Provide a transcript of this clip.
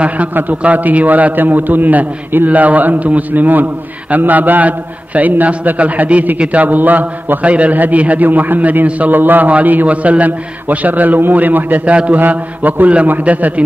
حق تقاته ولا تموتن إلا وأنتم مسلمون. أما بعد، فإن أصدق الحديث كتاب الله، وخير الهدي هدي محمد صلى الله عليه وسلم، وشر الأمور محدثاتها، وكل محدثة.